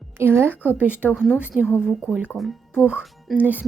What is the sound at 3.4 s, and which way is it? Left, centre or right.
Speech, right.